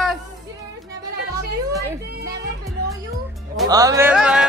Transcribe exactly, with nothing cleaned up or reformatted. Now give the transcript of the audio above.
Cheers, never above you, never below you. Always.